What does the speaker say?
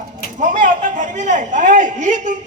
मग मी आता ठरविलंय. काय? ही तुमची.